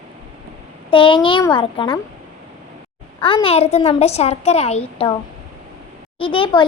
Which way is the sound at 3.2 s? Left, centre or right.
Centre.